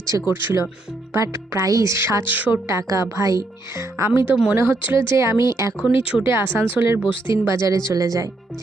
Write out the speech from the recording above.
ইচ্ছে করছিল, but price 700 টাকা ভাই। আমি তো মনে হচ্ছিলো যে আমি এখনই ছুটে আসানসোলের বস্তিন বাজারে চলে যাই।